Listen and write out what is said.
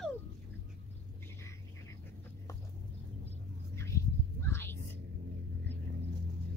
Nice.